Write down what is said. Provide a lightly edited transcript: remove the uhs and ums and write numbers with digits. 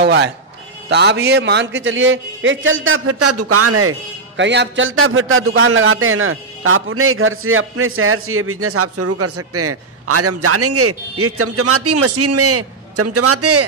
हुआ है। तो आप ये मान के चलिए ये चलता फिरता दुकान है। कहीं आप चलता फिरता दुकान लगाते हैं ना, तो आप अपने घर से, अपने शहर से ये बिजनेस आप शुरू कर सकते हैं। आज हम जानेंगे ये चमचमाती मशीन में चमचमाते।